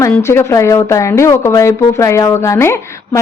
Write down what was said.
మంచిగా ఫ్రై అవుతాయండి. ఒకవైపు ఫ్రై అవ్వగానే